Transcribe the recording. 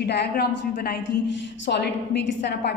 Diagrams भी बनाई थी, सॉलिड में किस तरह।